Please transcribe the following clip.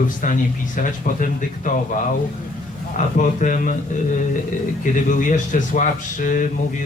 W stanie pisać, potem dyktował, a potem, kiedy był jeszcze słabszy, mówił.